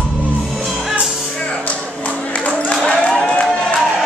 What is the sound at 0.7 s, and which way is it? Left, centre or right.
Music, centre.